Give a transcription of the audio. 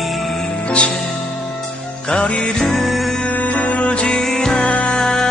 이제 거리를 지나.